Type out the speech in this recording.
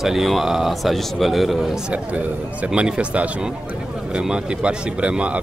Saluons à sa juste valeur cette manifestation vraiment qui participe vraiment à